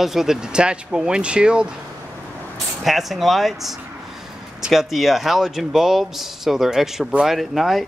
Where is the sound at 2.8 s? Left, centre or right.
Centre.